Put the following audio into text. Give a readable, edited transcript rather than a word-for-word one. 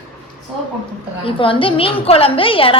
சோறு போட்டு கொடுத்துறாங்க. இப்போ வந்து மீன் குழம்பு.